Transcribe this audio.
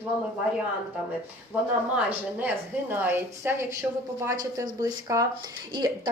Вами варіантами. Вона майже не згинається, якщо ви побачите зблизька. І